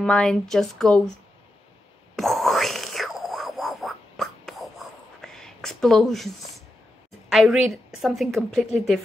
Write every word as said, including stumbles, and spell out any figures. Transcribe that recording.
Mind just goes explosions. I read something completely different.